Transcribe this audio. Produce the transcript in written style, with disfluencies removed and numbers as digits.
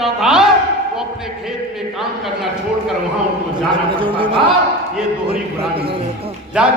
था तो अपने खेत में काम करना छोड़कर वहां उनको जाना पड़ता था। ये दोहरी गुलामी थी।